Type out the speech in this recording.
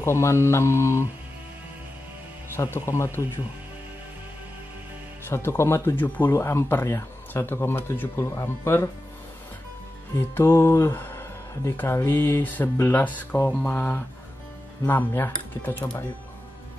1,6, 1,7, 1,70 ampere ya. 1,70 ampere itu dikali 11,6 ya. Kita coba yuk.